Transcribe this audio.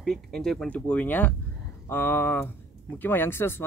Peak enjoy பண்ணிட்டு போவீங்க. முக்கியமாக யங்ஸ்டர்ஸ்.